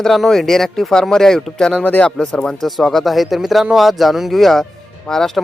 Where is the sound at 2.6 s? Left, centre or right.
Centre.